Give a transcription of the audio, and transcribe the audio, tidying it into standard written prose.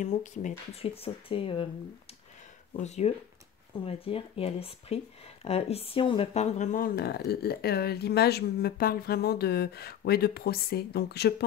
Mot qui m'est tout de suite sauté aux yeux, on va dire, et à l'esprit. Ici, on me parle vraiment, l'image me parle vraiment de, ouais, de procès. Donc, je pense.